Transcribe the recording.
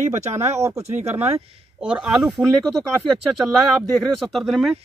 ही बचाना है और कुछ नहीं करना है। और आलू फूलने को तो काफ़ी अच्छा चल रहा है, आप देख रहे हो 70 दिन में।